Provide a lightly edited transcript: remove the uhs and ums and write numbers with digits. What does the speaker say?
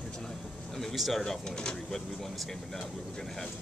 Here tonight? I mean, we started off 1-3. Whether we won this game or not, we were going to have to.